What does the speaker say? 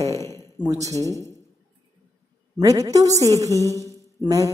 है मुझे, मृत्यु से भी मैं।